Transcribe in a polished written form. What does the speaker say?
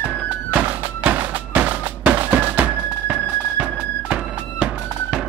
(no speech)